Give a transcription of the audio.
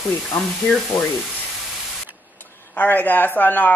Quick. I'm here for it. All right, guys, so I know I